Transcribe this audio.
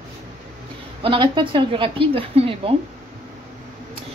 On n'arrête pas de faire du rapide, mais bon.